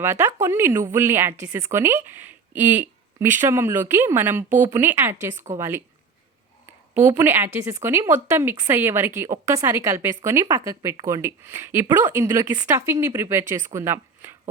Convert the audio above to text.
తర్వాత కొన్ని నువ్వుల్ని యాడ్ చేసేసుకొని ఈ మిశ్రమంలోకి మనం పోపుని యాడ్ చేసుకోవాలి. పోపుని యాడ్ చేసేసుకొని మొత్తం మిక్స్ అయ్యే వరకు ఒక్కసారి కలిపేసుకొని పక్కకు పెట్టుకోండి. ఇప్పుడు ఇందులోకి స్టఫింగ్ని ప్రిపేర్ చేసుకుందాం.